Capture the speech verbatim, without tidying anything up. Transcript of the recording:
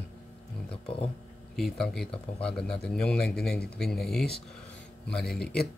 Ito po, oh. Kitang-kita po kagad natin. Yung nineteen ninety-three niya is maliliit.